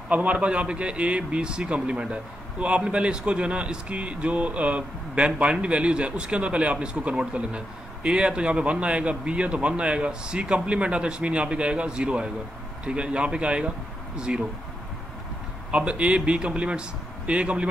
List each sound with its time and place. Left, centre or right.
0.1 s a man's voice: right
15.7 s a man's voice: right